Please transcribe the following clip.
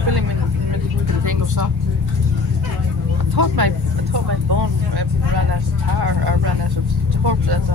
Filming the thing of I thought my phone ran out of power or ran out of torch.